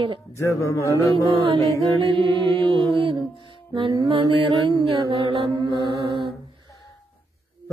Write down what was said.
ജപമാലമാലകളിൽ നന്മ നിറഞ്ഞവളമ്മ.